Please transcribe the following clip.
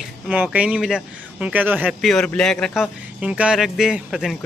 मौका ही नहीं मिला। उनका तो हैप्पी और ब्लैक रखा, इनका रख दे पता नहीं।